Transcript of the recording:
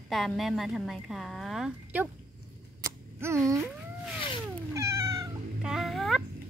ตามแม่มาทำไมคะ จุ๊บ ครับ